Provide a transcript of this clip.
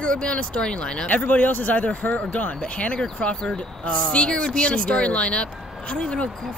Would be on a starting lineup. Everybody else is either hurt or gone. But Haniger, Crawford, Seager would be on a starting lineup. I don't even know if